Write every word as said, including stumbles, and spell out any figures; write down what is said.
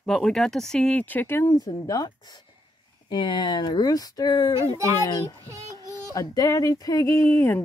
But we got to see chickens and ducks and a rooster and, and Piggy. A daddy piggy and